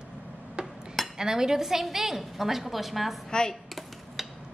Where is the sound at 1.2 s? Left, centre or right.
Centre.